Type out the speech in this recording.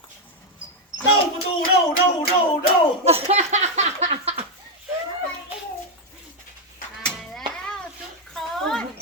No ประตู no no no no. ตายแล้วทุกคน